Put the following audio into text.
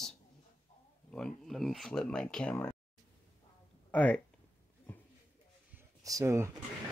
Let me flip my camera. Alright. So.